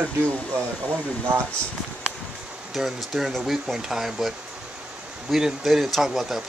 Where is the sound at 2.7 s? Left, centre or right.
Centre.